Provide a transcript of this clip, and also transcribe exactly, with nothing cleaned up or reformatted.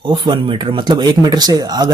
of one metre, मतलब एक metre से अगर।